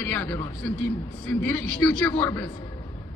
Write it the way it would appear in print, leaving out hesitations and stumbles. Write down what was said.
Eriadelor. Sunt direct, știu ce vorbesc.